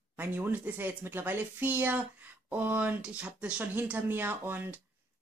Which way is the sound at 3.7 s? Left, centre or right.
Right.